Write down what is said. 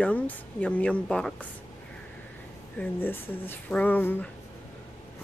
Yums, Yum Yum Box. And this is from